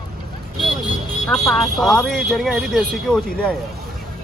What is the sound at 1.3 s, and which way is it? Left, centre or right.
Speech, centre.